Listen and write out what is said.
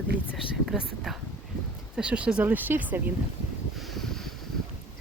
Дивіться ще, красота. Це що ще залишився він.